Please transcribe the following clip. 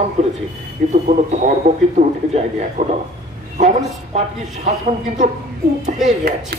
করেছি, কিন্তু কোন ধর্ম কিন্তু উঠে যায়নি এখনো। কমিউনিস্ট পার্টির শাসন কিন্তু উঠে গেছে।